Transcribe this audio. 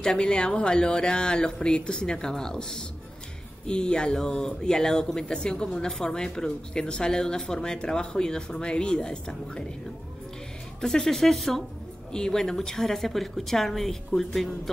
También le damos valor a los proyectos inacabados y a la documentación como una forma de producción, que nos habla de una forma de trabajo y una forma de vida de estas mujeres, ¿no? Entonces es eso. Y bueno, muchas gracias por escucharme, disculpen.